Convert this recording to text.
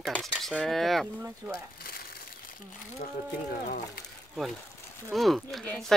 กันแซ่บๆ กินมาสวย ก็คือกินกับ อ้วน